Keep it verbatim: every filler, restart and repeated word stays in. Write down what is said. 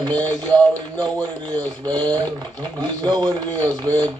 Man, you already know what it is, man. You know what it is, man.